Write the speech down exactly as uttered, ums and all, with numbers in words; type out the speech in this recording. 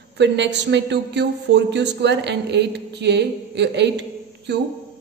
फिर next में two q, four q square and eight k eight q.